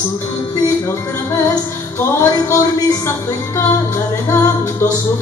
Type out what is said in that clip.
Su rutina otra vez por cornisas de cal, anhelando su.